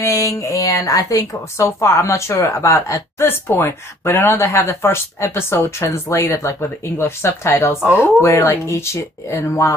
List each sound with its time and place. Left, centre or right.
0.0 s a woman's voice: left